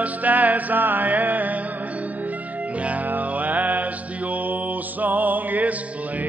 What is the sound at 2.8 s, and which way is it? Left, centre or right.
Music, right.